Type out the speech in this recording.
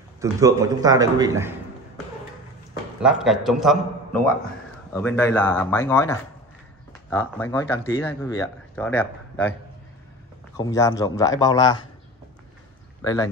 Tường thượng của chúng ta đây quý vị này, lát gạch chống thấm đúng không ạ? Ở bên đây là mái ngói này. Đó, mái ngói trang trí đấy quý vị ạ, cho đẹp. Đây, không gian rộng rãi bao la. Đây là.